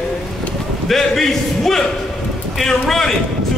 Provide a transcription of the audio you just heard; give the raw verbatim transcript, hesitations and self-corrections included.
That be swift in running to